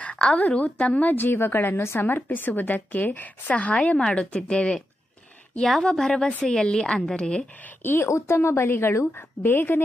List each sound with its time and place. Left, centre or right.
0.0 s a woman's voice: centre
7.8 s a woman's voice: left